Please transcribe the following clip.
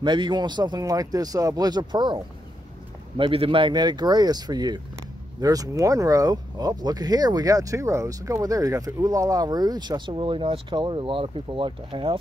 Maybe you want something like this Blizzard Pearl. Maybe the magnetic gray is for you. There's one row. Oh, look at here. We got two rows. Look over there. You got the Ooh La La Rouge. That's a really nice color a lot of people like to have.